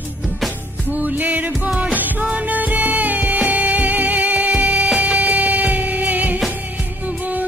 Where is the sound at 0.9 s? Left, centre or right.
Right.